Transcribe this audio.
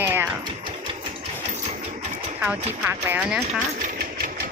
ว เข้าที่พักแล้วนะคะ